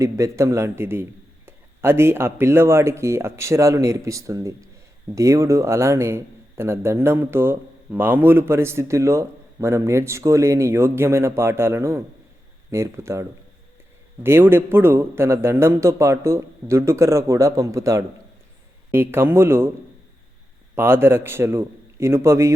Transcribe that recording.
బెత్తం లాంటిది. అది ఆ పిల్లవాడికి అక్షరాలు నేర్పిస్తుంది. దేవుడు అలానే తన దండంతో మామూలు పరిస్థితుల్లో మనం నేర్చుకోలేని యోగ్యమైన పాఠాలను నేర్పుతాడు. దేవుడు ఎప్పుడు తన దండంతో పాటు దుడ్డుకర్ర కూడా పంపుతాడు. నీ కమ్ములు పాదరక్షలు ఇనుపవియు.